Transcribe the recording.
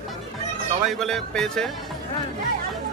সবাই বলে পেয়েছে।